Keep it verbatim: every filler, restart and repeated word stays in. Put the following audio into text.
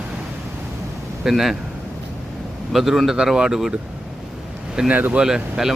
പിന്നെ ബദ്രുവിന്റെ തറവാട് വീട്, പിന്നെ അതുപോലെ കല.